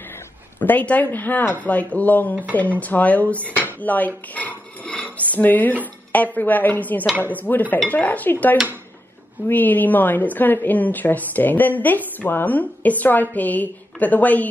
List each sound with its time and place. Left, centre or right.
0.6 s a woman's voice: left